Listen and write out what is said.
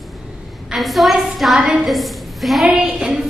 And so I started this very